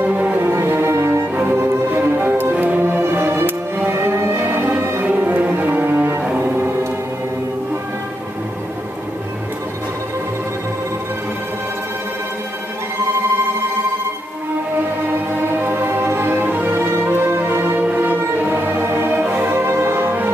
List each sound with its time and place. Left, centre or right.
0.1 s music: right
0.9 s music: right
1.5 s music: right
2.8 s music: right
5.0 s cello: right
6.4 s music: right
15.4 s music: right
17.7 s music: right